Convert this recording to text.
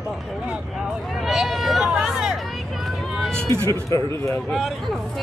She just heard of that one.